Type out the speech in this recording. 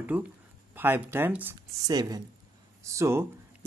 To 5 times 7. So